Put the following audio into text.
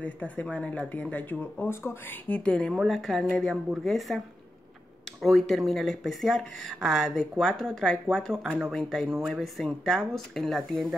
De esta semana en la tienda Jewel Osco y tenemos la carne de hamburguesa. Hoy termina el especial de 4, trae 4 a 99 centavos en la tienda.